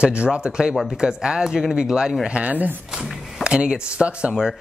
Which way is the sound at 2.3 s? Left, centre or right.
Right.